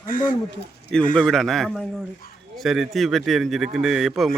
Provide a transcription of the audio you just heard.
Anton முத்து. இது உங்கள் வீடாண்ணே? ஆமாம், எங்கள் வீடு. சரி, தீ பெட்டி எரிஞ்சிருக்குன்னு எப்போ உங்களுக்கு?